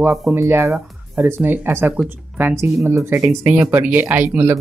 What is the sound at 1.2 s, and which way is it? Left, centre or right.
Speech, right.